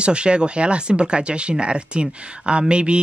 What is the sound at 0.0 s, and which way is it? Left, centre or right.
Speech, right.